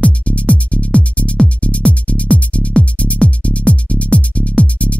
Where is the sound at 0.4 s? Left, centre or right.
Left.